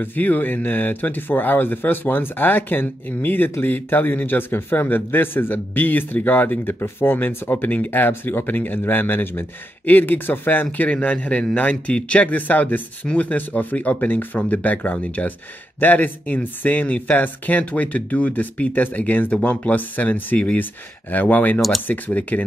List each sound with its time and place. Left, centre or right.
0.0 s a man's voice: left
10.9 s a man's voice: left
21.5 s speech: centre
21.8 s a man's voice: left